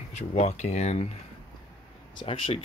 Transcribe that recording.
As you walk in, it's actually